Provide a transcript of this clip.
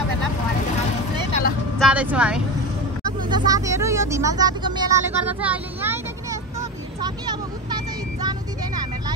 तपाईँहरूलाई भरे देखाउँदैछु है त। ल जाँदैछौँ हामी। सक्नुहुन्छ साथीहरू, यो धिमाल जातिको मेलाले गर्दा चाहिँ अहिले यहीँदेखि नै यस्तो भिड छ कि अब उता चाहिँ जानु दिँदैन हामीहरूलाई।